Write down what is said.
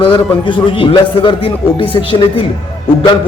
2025 रोजी उल्हासनगर 3 ओटी सेक्शन येथील उड्डाण.